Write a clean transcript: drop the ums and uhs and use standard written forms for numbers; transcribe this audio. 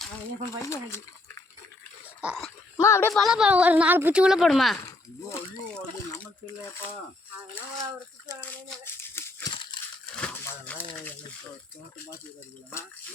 அம்மா, அப்படியே பலாப்பழம் ஒரு நாலு பூச்சி உள்ள போடுமா. ஐயோ ஐயோ, அது நமக்கு இல்லையாப்பா. அதெல்லாம் ஒரு சுற்று.